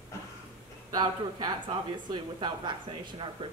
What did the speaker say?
The outdoor cats, obviously, without vaccination are